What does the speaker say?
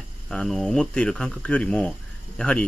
思っている感覚よりも、やはり。